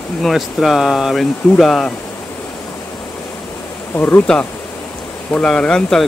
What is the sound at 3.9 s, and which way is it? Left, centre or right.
Speech, left.